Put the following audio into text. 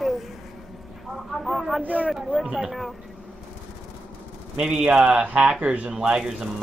I'm doing a glitch right now. Maybe hackers and laggers and.